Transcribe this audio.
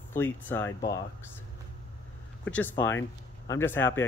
Fleetside box, which is fine. I'm just happy I